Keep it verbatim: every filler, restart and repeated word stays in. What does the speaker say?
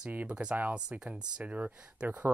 Because I honestly consider their current